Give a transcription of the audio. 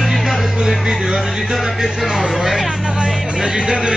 Registrate solo il video, registrate anche il sonoro, eh. Registrate.